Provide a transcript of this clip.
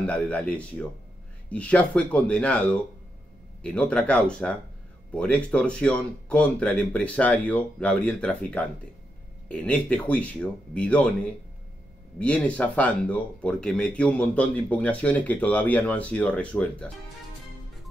De D'Alessio y ya fue condenado en otra causa por extorsión contra el empresario Gabriel Traficante. En este juicio, Bidone viene zafando porque metió un montón de impugnaciones que todavía no han sido resueltas.